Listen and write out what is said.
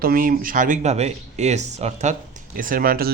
তুমি সার্বিকভাবে এস, অর্থাৎ এস এর মানটা।